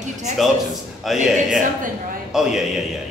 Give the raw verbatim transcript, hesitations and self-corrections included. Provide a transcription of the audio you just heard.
Sculptures. Oh yeah, They did yeah. something right. Oh yeah, yeah, yeah.